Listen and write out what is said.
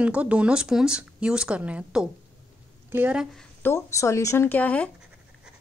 इनको दोनों spoons use करने हैं। तो क्लियर है? तो सॉल्यूशन क्या है?